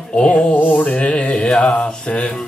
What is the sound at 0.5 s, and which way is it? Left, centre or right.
Music, left.